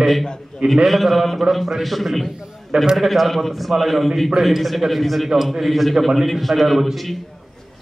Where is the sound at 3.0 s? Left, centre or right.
Centre.